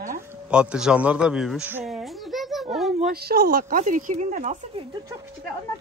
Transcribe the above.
Patlıcanlar da büyümüş. He. Oh maşallah, Kadir 2 günde nasıl büyüdü? Çok küçükler. Onlar.